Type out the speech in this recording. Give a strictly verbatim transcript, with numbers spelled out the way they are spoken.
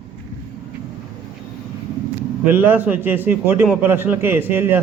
Villas వచ్చేసి కోటి ముప్పై లక్షలకి సేల్ చేస్తున్నారు.